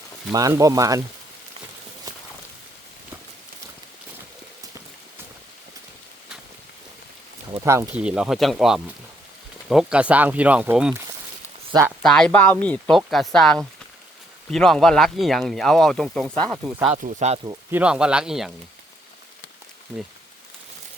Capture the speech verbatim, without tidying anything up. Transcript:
หมานบ่หมาน เขาทางพี่เราเขาจังอ้อม ตกกระซางพี่น้องผม สะตายบ้าวมีตกกระซาง พี่น้องว่ารักอีหยังนี่เอาเอาตรงๆสาธุสาธุสาธุพี่น้องว่ารักอีหยังนี่ นี่